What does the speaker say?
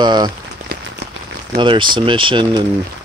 Another submission and